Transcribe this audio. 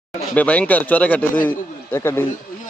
ಭಯಂಕರ ಚೊರೆ ಕಟ್ಟಿದ್ದು ಯಾಕಡೆ.